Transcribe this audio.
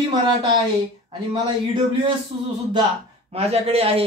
मराठा आहे आणि मला EWS सुद्धा माझ्याकडे आहे.